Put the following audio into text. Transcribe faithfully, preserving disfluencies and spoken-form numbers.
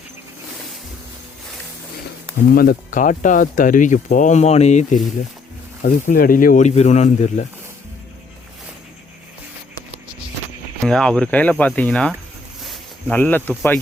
நம்ம அந்த காட்டாத்து அருவிக்கு போவோமானே தெரியல. அதுக்குள்ளே இடையிலே ஓடி போயிடுவோனான்னு தெரியல. அவர் கையில் பார்த்தீங்கன்னா நல்ல துப்பாக்கி.